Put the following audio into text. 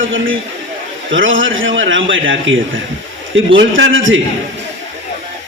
ભાવનગરની ધરોહર છે એમાં રામભાઈ ડાકી હતા. એ બોલતા નથી.